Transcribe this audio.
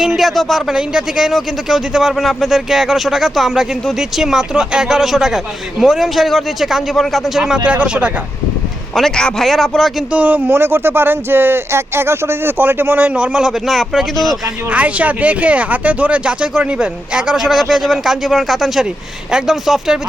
India তো পারবে না, ইন্ডিয়া থেকে এনেও কিন্তু কেউ দিতে পারবে না আপনাদেরকে 1100 টাকা। তো আমরা কিন্তু দিচ্ছি মাত্র 1100 টাকায়। মরিয়ম শাড়ি ঘর দিচ্ছে কাঞ্জিভরম কাতান শাড়ি মাত্র 1100 টাকা। অনেক ভাইয়ার আপুরা কিন্তু মনে করতে পারেন যে 1100 টাকা কোয়ালিটি মনে হয় নর্মাল হবে না, আপনারা কিন্তু আয়সা দেখে হাতে ধরে যাচাই করে নেবেন। 1100 টাকা পেয়ে যাবেন কাঞ্জিভরম কাতান শাড়ি, একদম সফটের ভিতরে।